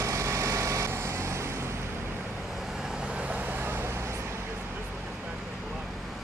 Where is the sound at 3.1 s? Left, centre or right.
Right.